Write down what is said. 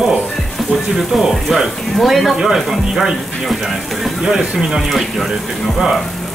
落ちると、いわゆるその苦い匂いじゃないですけど、いわゆる炭の匂いって言われてるのが。